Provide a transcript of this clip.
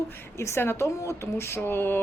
І все на тому, тому що.